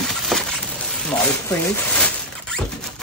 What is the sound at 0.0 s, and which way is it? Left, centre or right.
Coin, centre.